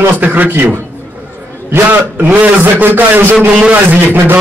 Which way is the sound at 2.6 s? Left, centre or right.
Right.